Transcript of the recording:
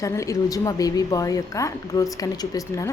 Channel. ఈరోజు మా baby bye యొక్క గ్రోత్ స్కాన్ చూపిస్తున్నాను.